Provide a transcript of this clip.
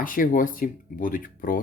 Ваші гості будуть просто.